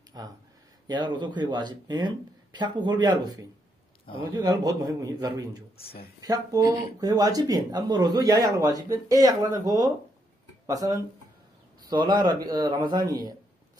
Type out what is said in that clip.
یا روزو کھوے واجب مین، فیاق پو کھو بیا رگوسپی اِن۔ اما جو گل بہت مہم ضروری اِن جو۔ فیاق پو کھوے واجب اِن، اما روزو یا یق لا واجب اِن، اے یق لا نہ کھو، مثلاً 16 رمضانی